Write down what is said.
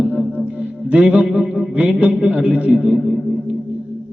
ദൈവം വീണ്ടും അരുളിച്ചെയ്തു.